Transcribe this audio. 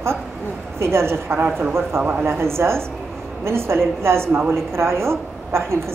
في درجة حرارة الغرفة وعلى هزاز. بالنسبة للبلازما وال cryo راح ينخزن.